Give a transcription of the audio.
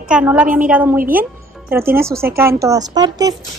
No la había mirado muy bien, pero tiene su ceca en todas partes.